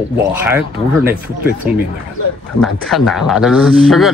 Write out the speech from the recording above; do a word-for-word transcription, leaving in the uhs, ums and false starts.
我还不是那最聪明的人。难太难了，这是十个。